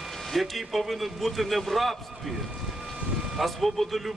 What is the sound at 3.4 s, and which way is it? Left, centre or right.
Speech, centre.